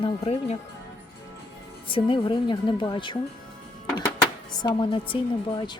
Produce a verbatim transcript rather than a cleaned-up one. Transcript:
В гривнях. Ціни в гривнях не бачу. Саме на цій не бачу.